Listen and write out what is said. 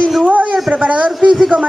Duboy, el preparador físico.